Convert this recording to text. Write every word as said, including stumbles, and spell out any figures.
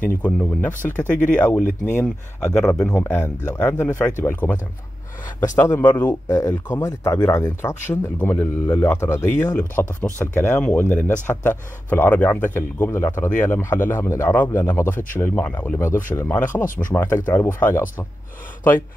يكونوا من نفس ال category أو الاثنين اجرب بينهم and. لو and نفعت يبقى ال comma تنفع. بستخدم برضو آه، ال comma للتعبير عن ال interruption، الجمل ال- الاعتراضيه اللي بتحط في نص الكلام. وقلنا للناس حتى في العربي عندك الجملة الاعتراضيه لا محل لها من الاعراب لأنها ما ضافتش للمعنى، واللي ما يضيفش للمعنى خلاص مش محتاج تعربه في حاجة أصلا. طيب.